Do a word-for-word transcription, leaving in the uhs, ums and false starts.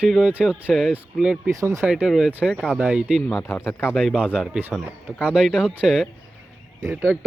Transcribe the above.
রয়েছে হচ্ছে স্কুলের পিছন সাইডে রয়েছে কাদাই তিন মাথা, অর্থাৎ কাদাই বাজার পিছনে। তো কাদাইটা হচ্ছে এটা একটা।